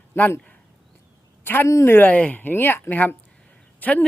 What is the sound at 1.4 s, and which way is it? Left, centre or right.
Speech, left.